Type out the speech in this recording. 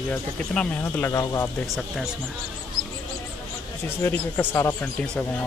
है, तो कितना मेहनत लगा होगा आप देख सकते हैं इसमें। इस तरीके का सारा पेंटिंग सब है।